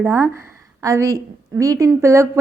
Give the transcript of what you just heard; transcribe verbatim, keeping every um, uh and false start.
అవి వీటిని పిలవకపోయినా.